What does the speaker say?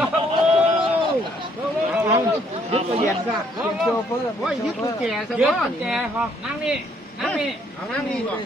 ยึดกุญแจซะ โอ้ย ยึดกุญแจซะ ยึดกุญแจครับ นั่งนี่ นั่งนี่ เอานั่งนี่บ่